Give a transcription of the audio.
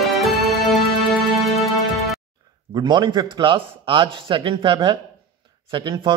Good morning fifth class. आज 2 Feb है, 2 Feb।